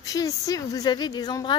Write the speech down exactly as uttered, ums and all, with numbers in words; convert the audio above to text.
Puis ici, vous avez des embras.